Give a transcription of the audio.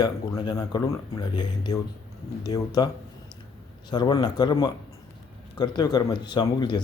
गुणजनाकडून मिळाली आहे. देवता सर्वांना कर्तव्यकर्माची सामुग्री देतात.